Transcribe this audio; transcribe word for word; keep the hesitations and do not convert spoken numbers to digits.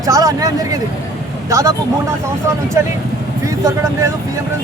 చాలా అన్యాయం జరిగింది. దాదాపు మూడు నాలుగు సంవత్సరాల నుంచి ఫీజు దొరకడం లేదు, ఫీ.